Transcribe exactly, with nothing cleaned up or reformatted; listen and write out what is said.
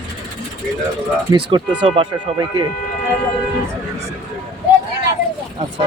Miss করতেছো বাসা সবাইকে? আচ্ছা।